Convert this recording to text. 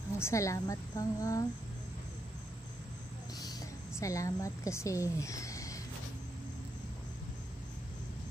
Salamat pa nga. Salamat kasi.